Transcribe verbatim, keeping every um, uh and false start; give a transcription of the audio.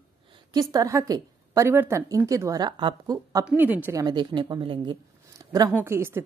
किस तरह के परिवर्तन इनके द्वारा आपको अपनी दिनचर्या में देखने को मिलेंगे। ग्रहों की स्थिति।